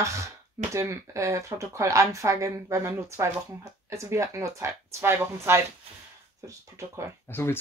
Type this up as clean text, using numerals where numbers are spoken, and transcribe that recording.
Mit dem Protokoll anfangen, weil man nur 2 Wochen hat. Also wir hatten nur 2 Wochen Zeit für das Protokoll. Ach so, willst